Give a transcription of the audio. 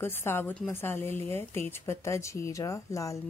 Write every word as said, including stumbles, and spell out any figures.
कुछ साबुत मसाले लिए, तेज़पत्ता, जीरा, लाल।